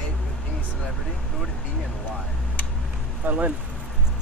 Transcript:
Date with any celebrity, who would it be and why? Lynn.